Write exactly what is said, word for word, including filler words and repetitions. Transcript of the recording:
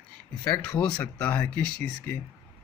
Effect हो सकता है किस चीज़ के?